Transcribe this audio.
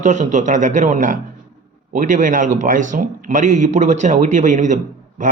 సంతోషంతో తన దగ్గర ఉన్న 1/4 పాయసం మరియు ఇప్పుడు వచ్చిన 1/8.